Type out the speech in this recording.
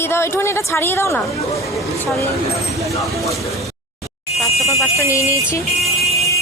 দাও একটুখানি, এটা ছাড়িয়ে দাও না, ছাড়িয়ে। 5 টাকা 5টা নিয়ে নিয়েছি।